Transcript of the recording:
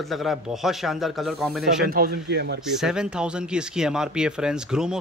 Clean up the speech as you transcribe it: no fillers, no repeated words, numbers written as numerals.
लग रहा है, बहुत शानदार कलर कॉम्बिनेशन। 7000 की MRP है। 7000 की इसकी MRP है फ्रेंड्स। ग्रोमो।